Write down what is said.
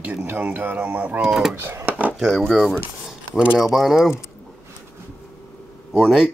Getting tongue-tied on my frogs. Okay, we'll go over it. Lemon albino, ornate.